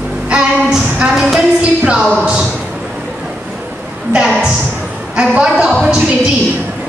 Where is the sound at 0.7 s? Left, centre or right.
Centre.